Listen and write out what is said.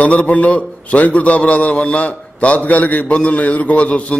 సందర్భంలో స్వయంకృతాపరాధాల వలన తాత్కాలిక ఇబ్బందులను ఎదుర్కోవాల్సి వస్తుంది.